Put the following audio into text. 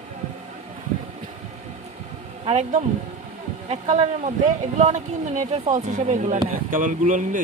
আর একদম এক কালারের মধ্যে এগুলো অনেকে কিন্তু নেটের ফলস হিসেবে এগুলো নেয়। এক কালার গুলো নিলে।